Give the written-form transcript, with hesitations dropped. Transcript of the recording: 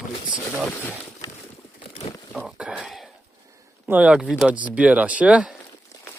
Ceraty. Ok. No jak widać, zbiera się.